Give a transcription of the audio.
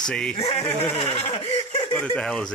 See? What the hell is